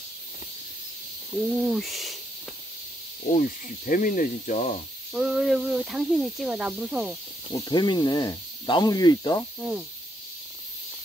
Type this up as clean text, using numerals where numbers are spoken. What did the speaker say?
오씨. 어우씨, 뱀 있네, 진짜. 왜, 당신이 찍어. 나 무서워. 어, 뱀 있네. 나무 위에 있다? 응.